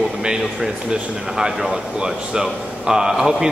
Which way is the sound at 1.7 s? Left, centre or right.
Centre.